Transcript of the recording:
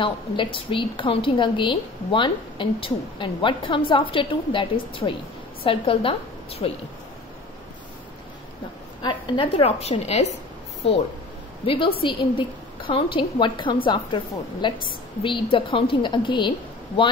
Now let's read counting again. 1 and 2. And what comes after 2? That is 3. Circle the 3. Now another option is 4. We will see in the counting what comes after 4. Let's read the counting again. 1.